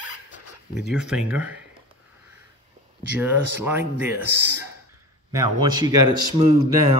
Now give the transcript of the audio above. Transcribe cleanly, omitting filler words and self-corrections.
with your finger, just like this. Now, once you got it smoothed down,